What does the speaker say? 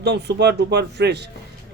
একদম super duper fresh.